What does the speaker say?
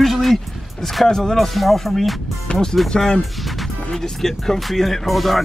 Usually, this car's a little small for me most of the time. Let me just get comfy in it. Hold on.